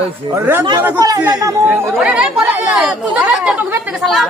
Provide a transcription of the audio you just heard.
Rape করা করছি। তুই তো বের থেকে সালা।